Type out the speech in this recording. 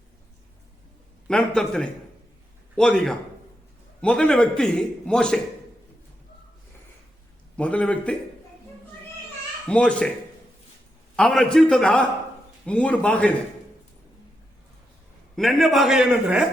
ನಾನು ತರ್ತೇನೆ, ಓದೀಗ. ಮೊದಲನೇ ವ್ಯಕ್ತಿ ಮೋಶೆ. ಮೊದಲನೇ ವ್ಯಕ್ತಿ ಮೋಶೆ. ಅವರ ಜೀವಿತದ ಮೂರು ಭಾಗ ಇದೆ. ನೆನ್ನೆ ಭಾಗ ಏನಂದ್ರೆ